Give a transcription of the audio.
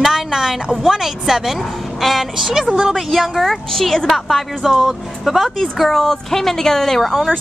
99187, and she is a little bit younger. She is about 5 years old, but both these girls came in together. They were owner